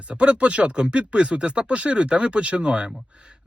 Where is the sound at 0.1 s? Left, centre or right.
Right.